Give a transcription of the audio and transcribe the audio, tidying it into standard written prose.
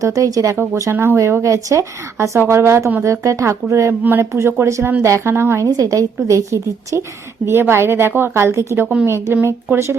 তো এই যে দেখো গোছানো হয়েও গেছে। আর সকালবেলা তোমাদেরকে ঠাকুরের মানে পুজো করেছিলাম, দেখানো হয়নি, সেটাই একটু দেখিয়ে দিচ্ছি। দিয়ে বাইরে দেখো কালকে কীরকম মেঘ মেঘ করেছিল।